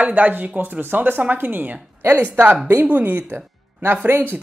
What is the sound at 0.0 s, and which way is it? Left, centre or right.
Speech, right.